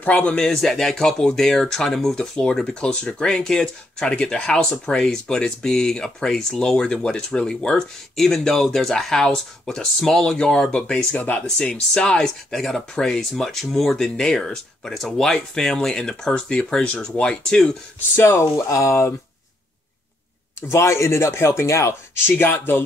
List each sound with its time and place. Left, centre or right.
0.0 s speech: left
0.4 s speech: centre
11.1 s speech: left; by 17.6 s centre
18.1 s speech: left
18.4 s speech: left
20.7 s speech: left
22.2 s speech: left